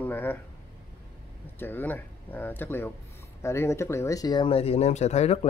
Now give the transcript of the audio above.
Này ha, chữ này, chất liệu. Riêng cái chất liệu SCM này thì anh em sẽ thấy rất là.